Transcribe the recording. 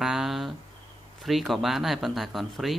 ប្រើ free ក៏បានដែរប៉ុន្តែគាត់ free។